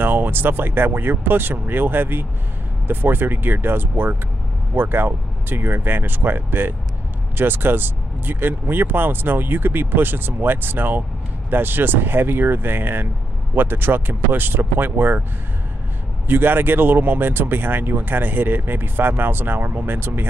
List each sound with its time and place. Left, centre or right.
0.0 s speech: right
16.3 s speech: right